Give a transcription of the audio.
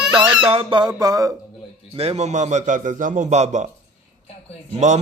Ba, ba, ba, ba. Nema mama, tata, samo baba. Mama.